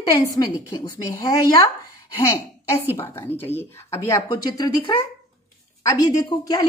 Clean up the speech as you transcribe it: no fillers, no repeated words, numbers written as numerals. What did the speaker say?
Tense में लिखें, उसमें है या है, ऐसी बात आनी चाहिए। अभी आपको चित्र दिख रहा है, अब ये देखो क्या।